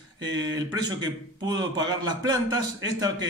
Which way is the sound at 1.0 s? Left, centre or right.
Centre.